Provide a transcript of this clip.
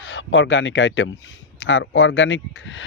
Organic item. R organic.